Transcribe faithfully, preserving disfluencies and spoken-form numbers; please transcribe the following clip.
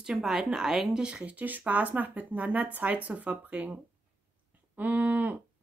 Den beiden eigentlich richtig Spaß macht, miteinander Zeit zu verbringen. Mm.